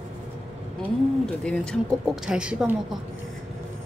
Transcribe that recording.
루디는 참 꼭꼭 잘 씹어 먹어.